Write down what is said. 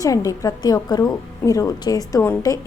ప్రతి ఒక్కరూ మీరు చేస్తూ ఉంటే.